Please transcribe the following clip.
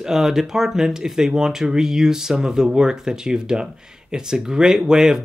department if they want to reuse some of the work that you've done. It's a great way of